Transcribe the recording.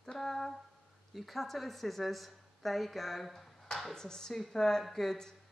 Ta-da! You cut it with scissors. There you go. It's a super good